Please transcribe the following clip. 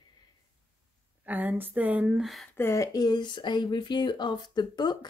And then there is a review of the book.